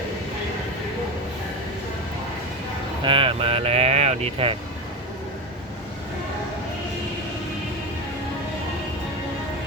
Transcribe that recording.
มาแล้ว dtac.